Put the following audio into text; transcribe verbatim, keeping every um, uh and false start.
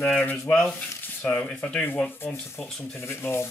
There as well. So if I do want, want to put something a bit more